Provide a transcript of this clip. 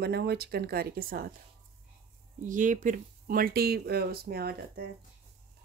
बना हुआ है चिकनकारी के साथ। ये फिर मल्टी उसमें आ जाता है।